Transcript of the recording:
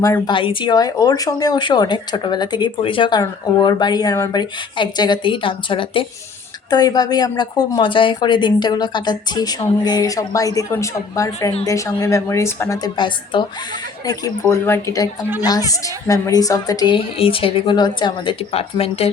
আমার ভাইজি হয়, ওর সঙ্গে অবশ্য অনেক ছোটোবেলা থেকেই পরিচয়, কারণ ওর বাড়ি আর আমার বাড়ি এক জায়গাতেই, ডানছড়াতে। তো এইভাবেই আমরা খুব মজায় করে দিনটাগুলো কাটাচ্ছি। সঙ্গে সবাই দেখুন সবার ফ্রেন্ডদের সঙ্গে মেমোরিজ বানাতে ব্যস্ত। মানে কি বলবো আর কি, এটা একদম last memories of the day. এই ছেলেগুলো হচ্ছে আমাদের ডিপার্টমেন্টের।